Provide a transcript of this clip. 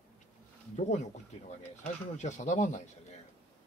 どこに置くっていうのがね、最初のうちは定まんないんですよね。